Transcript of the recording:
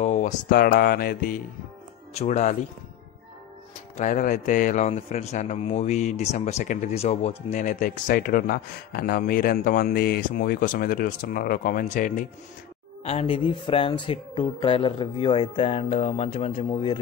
వస్తాడా అనేది చూడాలి. ట్రైలర్ అయితే ఎలా ఉంది friends? And movie December 2 release అవబోతుంది. నేనైతే ఎక్సైటెడ్ ఉన్నా. అండ్ మీరు ఎంతమంది మూవీ కోసం ఎదురు చూస్తున్నారో కామెంట్ చేయండి. అండ్ ఇది friends hit 2 trailer review అయితే. అండ్ మంచి మంచి మూవీ.